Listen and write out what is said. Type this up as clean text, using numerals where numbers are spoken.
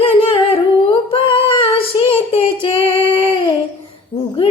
रूप सीतेचे. उघडे.